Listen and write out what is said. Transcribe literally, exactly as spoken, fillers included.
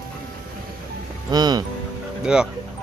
Ừ, được.